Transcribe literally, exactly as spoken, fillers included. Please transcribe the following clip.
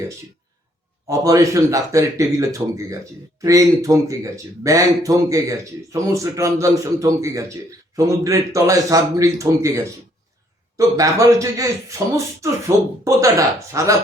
গেছে, অপারেশন ডাক্তারের টেবিলে থমকে গেছে, ট্রেন থমকে গেছে, ব্যাংক থমকে গেছে, সমস্ত ট্রানজাকশন থমকে গেছে, সমুদ্রের তলায় সাবমেরিন থমকে গেছে। তো ব্যাপার হচ্ছে যে সমস্ত সভ্যতাটা সারা।